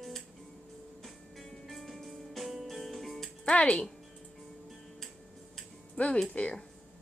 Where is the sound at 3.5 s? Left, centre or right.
Left.